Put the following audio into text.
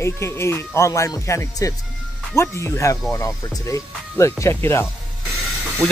aka Online Mechanic Tips. What do you have going on for today? Look, check it out. We